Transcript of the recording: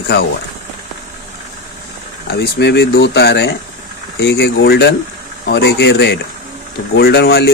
लिखा हुआ है। अब इसमें भी दो तार हैं, एक है गोल्डन और एक है रेड। तो गोल्डन वाली।